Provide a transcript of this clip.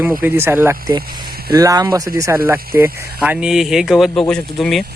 मोकळी दिसायला लागते, लांब असं दिसायला लागते. आणि हे गवत बघू शकता तुम्ही.